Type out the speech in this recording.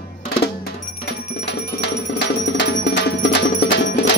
(no speech)